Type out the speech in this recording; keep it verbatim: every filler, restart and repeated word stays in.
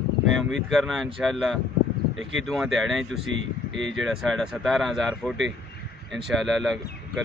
میں امید کرنا انشاءاللہ اک ہی دوواں دیہاڑیاں چ تسیں ایہہ جیہڑا ساڈا ستاراں ہزار فٹ ہے، انشاءاللہ اللہ۔